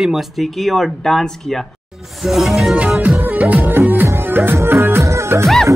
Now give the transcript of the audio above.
मस्ती की और डांस किया।